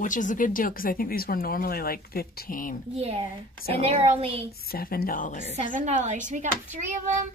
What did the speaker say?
Which is a good deal because I think these were normally like 15. Yeah. So and they were only $7. $7. We got three of them.